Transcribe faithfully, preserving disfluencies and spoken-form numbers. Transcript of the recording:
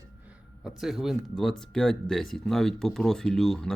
А це гвинт двадцять п'ять десять. Навіть по профілю на.